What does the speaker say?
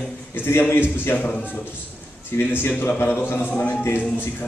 Este día muy especial para nosotros. Si bien es cierto, La Paradoja no solamente es música.